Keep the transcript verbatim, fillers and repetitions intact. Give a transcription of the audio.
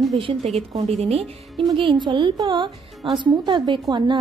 Whistle ತೆಗೆದುಕೊಂಡಿದ್ದೀನಿ. ನಿಮಗೆ ಇನ್ನು ಸ್ವಲ್ಪ ಸ್ಮೂತ್ ಆಗಬೇಕು ಅನ್ನ.